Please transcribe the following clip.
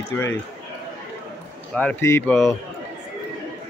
A lot of people.